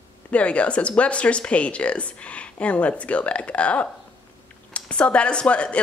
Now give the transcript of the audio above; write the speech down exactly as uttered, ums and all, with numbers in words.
There we go. It says Webster's Pages. And let's go back up. So that is what it